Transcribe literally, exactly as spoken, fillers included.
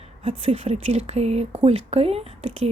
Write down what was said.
Цифри, тільки кульки, такі.